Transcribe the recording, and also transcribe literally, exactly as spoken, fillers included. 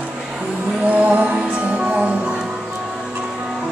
We are.